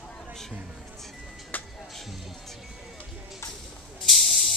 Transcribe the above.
Trinity, Trinity.